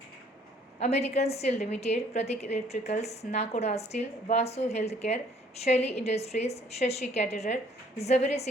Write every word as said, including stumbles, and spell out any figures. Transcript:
American steel limited, Pratik electricals, Nakoda steel, Vasu health care, Shaili industries, Shashi caterer, Zaveri.